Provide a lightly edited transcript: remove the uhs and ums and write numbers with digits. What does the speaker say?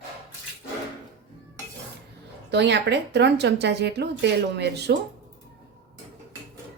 તો અહીંયા આપણે 3 ચમચા જેટલું તેલ ઉમેરશું.